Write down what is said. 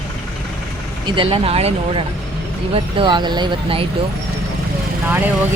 ಇದೆಲ್ಲ ನಾಳೆ ನೋಡೋಣ, ಇವತ್ತು ಆಗಲ್ಲ, ಇವತ್ತು ನೈಟು. ನಾಳೆ ಹೋಗಿ.